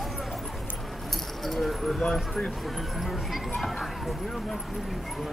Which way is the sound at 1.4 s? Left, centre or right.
Centre.